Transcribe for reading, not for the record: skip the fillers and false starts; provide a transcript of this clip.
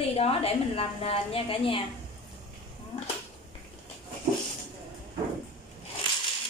Ly đó để mình làm nền nha cả nhà. Đó.